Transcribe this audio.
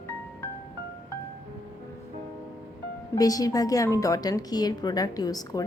বেশিরভাগই আমি dot and কি এর প্রোডাক্ট ইউজ করি।